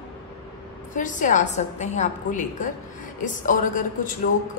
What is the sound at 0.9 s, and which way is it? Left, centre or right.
A woman's voice, left.